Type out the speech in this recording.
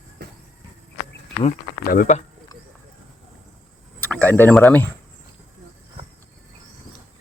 Dami pa. Kain tayo na marami.